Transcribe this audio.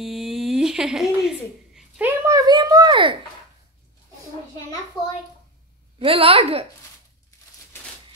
Vem, Lizzie. Vem, amor, vem, amor. Já foi. Vem logo.